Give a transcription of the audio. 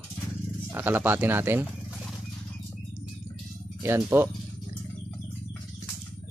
Kalapati natin. Yan po.